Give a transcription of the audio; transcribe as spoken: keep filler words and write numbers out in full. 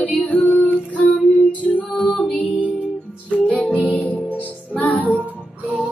You come to me and ease my pain?